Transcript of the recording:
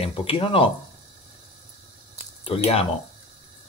Un pochino no. Togliamo.